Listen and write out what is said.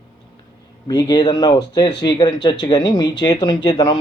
మీకు ఏదన్నా వస్తే స్వీకరించవచ్చు, కానీ మీ చేతి నుంచి ధనం.